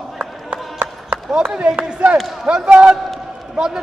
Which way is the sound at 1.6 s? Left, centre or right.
Right.